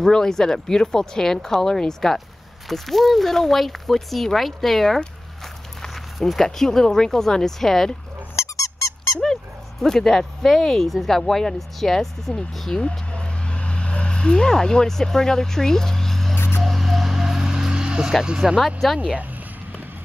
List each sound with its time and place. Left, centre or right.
0.0 s speech: centre
8.4 s squeak: left
9.2 s speech: centre
16.3 s a sound: left
16.6 s a sound: centre
18.4 s speech: centre
18.8 s speech: centre